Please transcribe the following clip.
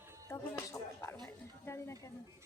তখন আর সময় পার হয় না, জানি না কেন।